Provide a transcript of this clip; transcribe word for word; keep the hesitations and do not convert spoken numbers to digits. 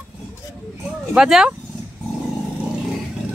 বাজাও।